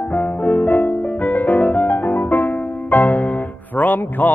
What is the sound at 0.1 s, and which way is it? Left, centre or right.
Music, left.